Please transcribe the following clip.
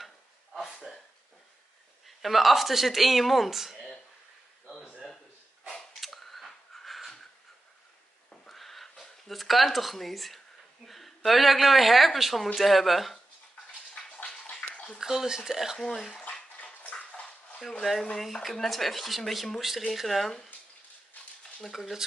Afte. Ja, maar afte zit in je mond. Ja, dan is herpes. Dat kan toch niet? Waar zou ik nou weer herpes van moeten hebben? De krullen zitten echt mooi. Heel blij mee. Ik heb net weer eventjes een beetje mousse erin gedaan. Dan kan ik dat